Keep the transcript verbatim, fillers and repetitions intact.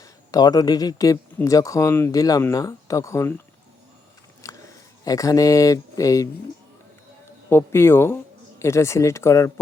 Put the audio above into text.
তো auto detective যখন দিলাম না, তখন এখানে এই ওপিও এটা সিলেক্ট করার।